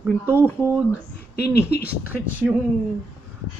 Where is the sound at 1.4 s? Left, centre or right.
Left.